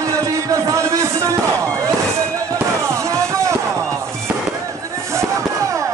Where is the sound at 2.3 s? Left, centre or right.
Right.